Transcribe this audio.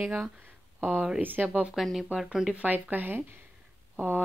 और इससे अबव करने पर 25 का है। और।